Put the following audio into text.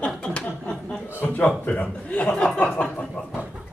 Switch up, Pam.